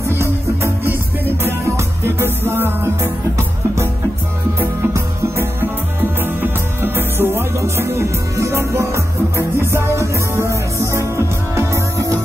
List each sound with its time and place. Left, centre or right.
0.0 s music: right
4.6 s music: right